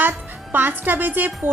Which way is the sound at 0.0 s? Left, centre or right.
Right.